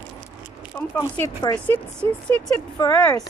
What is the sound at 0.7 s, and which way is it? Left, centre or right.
Speech, centre.